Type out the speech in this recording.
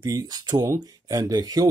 Be strong and healthy.